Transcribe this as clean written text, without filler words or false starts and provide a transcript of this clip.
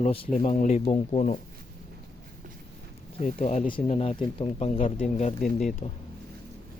Halos 5,000 puno. So ito, alisin na natin tong pang garden garden dito.